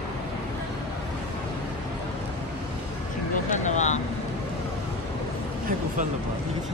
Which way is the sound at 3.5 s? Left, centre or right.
Left.